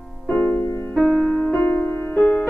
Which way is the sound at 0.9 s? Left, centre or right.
Centre.